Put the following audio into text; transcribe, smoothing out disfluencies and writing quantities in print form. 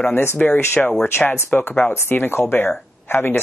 On this very show where Chad spoke about Stephen Colbert having to